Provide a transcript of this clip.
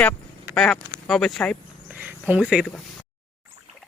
ครับไปครับ เราไปใช้ ผงวิเศษดีกว่า